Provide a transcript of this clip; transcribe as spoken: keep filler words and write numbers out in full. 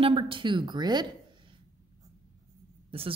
Number two grid. This is